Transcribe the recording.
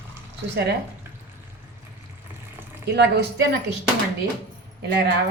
చూసారా, ఇలాగ వస్తే నాకు ఇష్టం అండి. ఇలా రావాలి.